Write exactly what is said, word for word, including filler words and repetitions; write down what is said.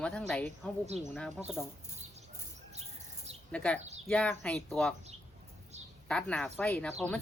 มาทางใดเฮาบ่ฮู้นะครับเฮาก็ต้อง แล้วก็อย่าให้ตอก ตัดหน้าไฟนะเพราะมัน